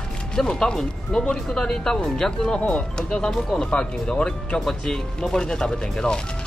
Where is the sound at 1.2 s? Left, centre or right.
Centre.